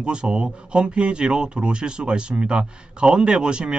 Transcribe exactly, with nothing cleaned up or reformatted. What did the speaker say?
연구소 홈페이지로 들어오실 수가 있습니다. 가운데 보시면.